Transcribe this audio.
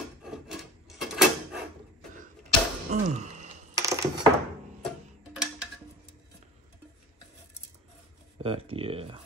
Heck yeah.